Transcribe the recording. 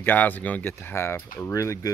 The guys are going to get to have a really good